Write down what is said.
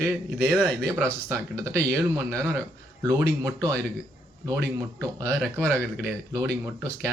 இதே தான், இதே ப்ராசஸ் தான். கிட்டத்தட்ட 7 மணி நேரம் லோடிங் மட்டும் ஆயிருக்கு. லோடிங் மட்டும், அதாவது ரெக்கவர் ஆகிறது கிடையாது, லோடிங் மட்டும். ஸ்கேன்.